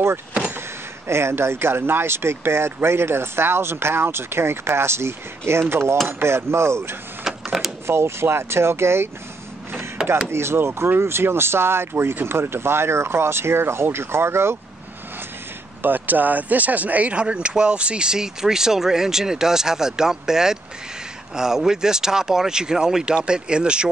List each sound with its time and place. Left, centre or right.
0.5 s speech: right
7.2 s a sound: centre
7.8 s speech: right
10.0 s mechanisms: centre
10.3 s speech: right
15.8 s speech: right; by 23.9 s centre